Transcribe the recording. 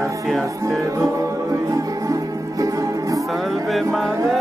Gracias te doy. Salve Madre.